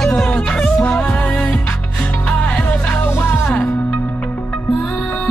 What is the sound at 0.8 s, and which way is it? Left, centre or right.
Music, left.